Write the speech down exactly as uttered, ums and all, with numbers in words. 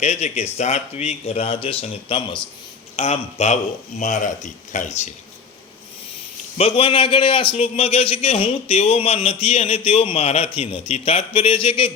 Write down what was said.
કહે છે કે સાત્વિક, રાજસ અને તામસ આમ ભાવો મારાથી થાય છે. ભગવાન આગળ આ શ્લોકમાં કહે છે કે હું તેઓમાં નથી અને તેઓ મારાથી નથી. તાત્પર્ય છે કે.